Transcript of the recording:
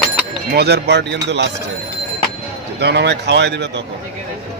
মজার পার্ট কিন্তু লাস্টে, যখন আমায় খাওয়াই দিবে তখন।